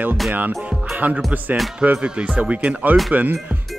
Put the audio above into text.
Down 100% perfectly so we can open.